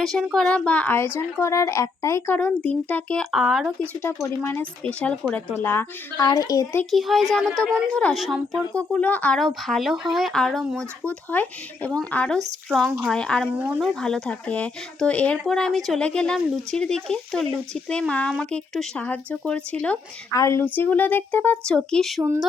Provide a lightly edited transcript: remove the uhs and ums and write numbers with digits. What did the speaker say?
করা বা আয়োজন করার একটাই কারণ, দিনটাকে আরও কিছুটা পরিমাণে স্পেশাল করে তোলা। আর এতে কি হয় জানো তো বন্ধুরা, সম্পর্কগুলো আরও ভালো হয়, আরও মজবুত হয় এবং আরও স্ট্রং হয়, আর মনও ভালো থাকে। তো এরপর আমি চলে গেলাম লুচির দিকে। তো লুচিতে মা আমাকে একটু সাহায্য করছিল। আর লুচিগুলো দেখতে পাচ্ছ কি সুন্দর।